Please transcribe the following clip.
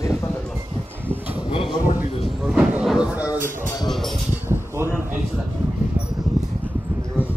Government. Government.